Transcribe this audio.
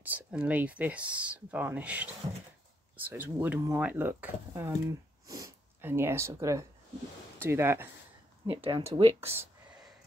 And leave this varnished, so it's wood and white look. And yes, I've got to do that, nip down to Wickes.